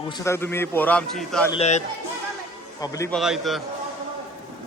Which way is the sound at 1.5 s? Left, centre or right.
Centre.